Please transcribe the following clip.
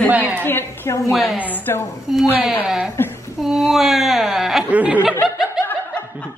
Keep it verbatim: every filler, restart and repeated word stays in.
You can't kill me. I'm stoned. Where? Where?